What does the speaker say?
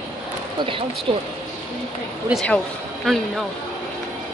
Look, a health store. What is health? I don't even know.